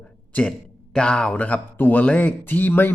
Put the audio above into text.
7 9 นะครับ ตัวเลขที่ไม่